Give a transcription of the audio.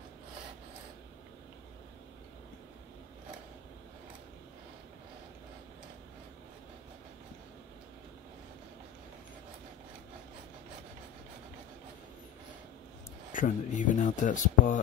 Trying to even out that spot.